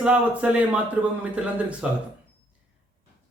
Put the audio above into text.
సదా వత్సలే మాతృభూమి మిత్రులందరికీ స్వాగతం.